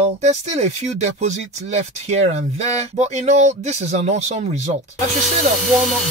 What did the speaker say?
There's still a few deposits left here and there, but in all, this is an awesome result. I should say that walnut